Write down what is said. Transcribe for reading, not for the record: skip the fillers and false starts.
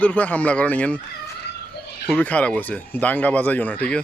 উপরে হামলা করেন, ইয়েন খুবই খারাপ হয়েছে, দাঙ্গা বাজাইও না, ঠিক আছে?